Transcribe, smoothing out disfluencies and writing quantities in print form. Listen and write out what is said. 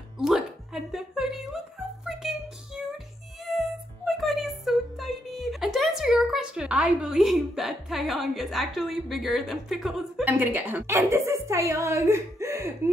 Look at the hoodie, look how freaking cute he is. Oh my god, he's so tiny. And to answer your question, I believe that Taeyong is actually bigger than Pickles. I'm gonna get him. And this is Taeyong.